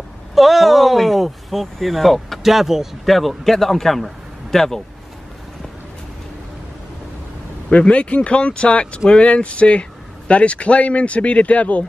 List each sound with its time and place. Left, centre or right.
0.3 s speech: centre
7.7 s speech: left